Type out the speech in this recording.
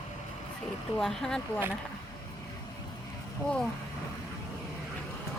สี่ตัวห้าตัวนะคะ โอ้